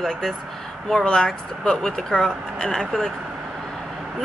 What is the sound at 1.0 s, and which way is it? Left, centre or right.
A woman's voice, left.